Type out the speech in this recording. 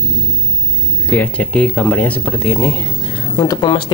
Ya, jadi gambarnya seperti ini. Untuk memastikan